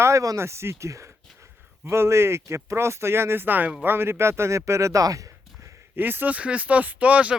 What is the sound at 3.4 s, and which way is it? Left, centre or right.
Speech, right.